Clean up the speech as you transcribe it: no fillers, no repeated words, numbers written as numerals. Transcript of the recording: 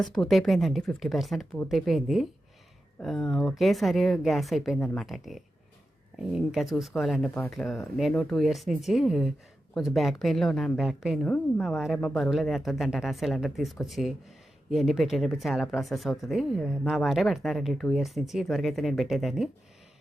పూర్తయిపోయిందండి, 50% పూర్తయిపోయింది. ఒకేసారి గ్యాస్ అయిపోయింది అనమాట అండి. ఇంకా చూసుకోవాలన్న పాటలు. నేను 2 ఇయర్స్ నుంచి కొంచెం బ్యాక్ పెయిన్లో ఉన్నాను. బ్యాక్ పెయిన్ మా వారేమో బరువులు ఎత్తొద్దు అంటారు. ఆ సిలిండర్ తీసుకొచ్చి ఇవన్నీ పెట్టేటప్పుడు చాలా ప్రాసెస్ అవుతుంది. మా వారే పెడుతున్నారండి 2 ఇయర్స్ నుంచి. ఇదివరకు అయితే నేను పెట్టేదాన్ని.